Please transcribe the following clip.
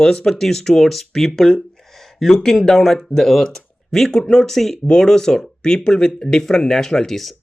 Perspectives towards people looking down at the earth. We could not see borders or people with different nationalities.